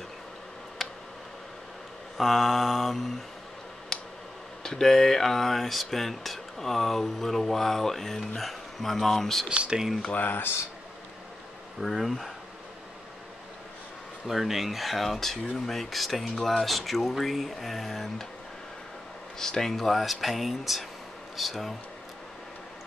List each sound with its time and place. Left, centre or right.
0.8 s tick: centre
2.1 s speech: centre
3.9 s tick: centre
4.6 s speech: centre
9.5 s speech: right
10.1 s speech: left
11.8 s speech: centre
14.2 s speech: centre
19.3 s speech: centre